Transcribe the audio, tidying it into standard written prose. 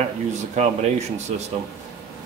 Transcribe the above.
That uses a combination system.